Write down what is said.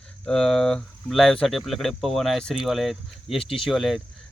लाईव्हसाठी आपल्याकडे पवन आहे, श्रीवाले आहेत, STCवाले आहेत.